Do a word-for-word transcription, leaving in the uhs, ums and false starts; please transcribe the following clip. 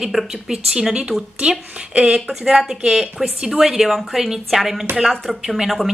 Libro più piccino di tutti, e considerate che questi due li devo ancora iniziare, mentre l'altro più o meno cominciato.